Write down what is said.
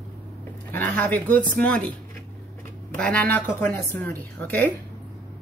Gonna have a good smoothie. Banana coconut smoothie, okay?